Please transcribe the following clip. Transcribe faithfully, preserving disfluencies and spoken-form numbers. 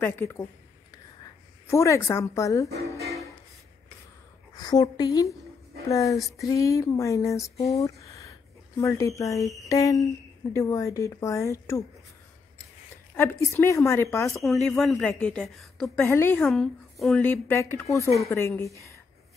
Bracket को। For example fourteen plus three minus four multiply ten divided by two. अब इसमें हमारे पास only one bracket है, तो पहले हम ओनली ब्रैकेट को सोल्व करेंगे।